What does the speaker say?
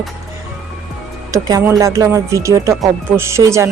তো কেমন লাগলো আমার ভিডিওটা অবশ্যই জানাবে।